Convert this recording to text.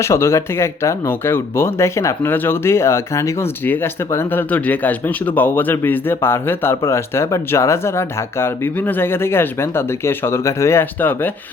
সদরঘাট থেকে একটা নৌকায় উঠবো। দেখেন আপনারা যদি কেরানীগঞ্জ ডিরেক্ট আসতে পারেন তাহলে তো ডিরেক্ট আসবেন, শুধু বাবুবাজার ব্রিজ দিয়ে পার হয়ে তারপর আসতে হয়। বাট যারা যারা ঢাকার বিভিন্ন জায়গা থেকে আসবেন তাদেরকে সদরঘাট হয়ে আসতে হবে।